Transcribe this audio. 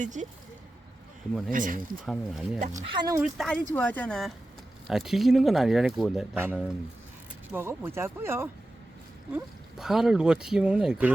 그지? 그만해. 파는 아니야. 파는 우리 딸이 좋아하잖아. 아, 튀기는 건 아니라니까 나는. 먹어보자고요. 파를 누가 튀겨 먹나? 그런.